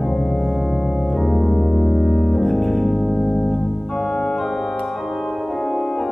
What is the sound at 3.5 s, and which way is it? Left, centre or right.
Organ, centre.